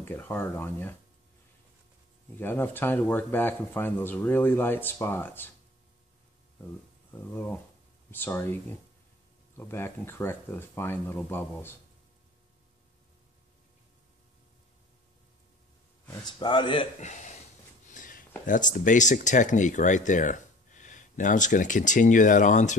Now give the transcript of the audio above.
Get hard on you. You got enough time to work back and find those really light spots. A little, I'm sorry, you can go back and correct the fine little bubbles. That's about it. That's the basic technique right there. Now I'm just going to continue that on through.